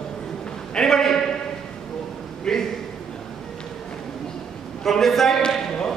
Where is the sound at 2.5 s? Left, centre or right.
Centre.